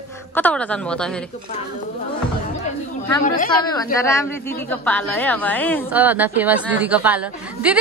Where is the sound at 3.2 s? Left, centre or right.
Left.